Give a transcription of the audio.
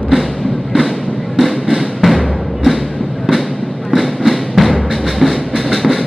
(no speech)